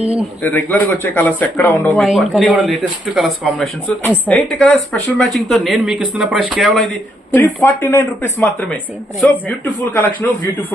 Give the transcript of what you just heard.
Regular గా వచ్చే colours ఎక్కడ ఉండవు మీకు. అన్ని కూడా latest colours combinations. Eight colours special matching తో నేను మీకు ఇస్తున్న ప్రైస్ కేవలం ఇది ₹349 మాత్రమే. So beautiful collection, beautiful.